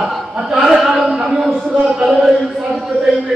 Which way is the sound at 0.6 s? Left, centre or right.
Centre.